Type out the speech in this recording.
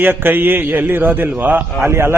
ಕೈ ಎಲ್ಲಿರೋದಿಲ್ವೋ ಅಲ್ಲಿ ಎಲ್ಲ.